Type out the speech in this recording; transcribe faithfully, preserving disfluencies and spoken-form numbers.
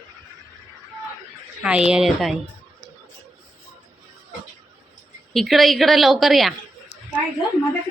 आई आले आई. इकडं इकडं लवकर या. काय ग? माझ्या.